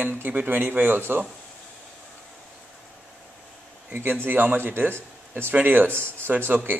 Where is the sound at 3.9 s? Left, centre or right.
Right.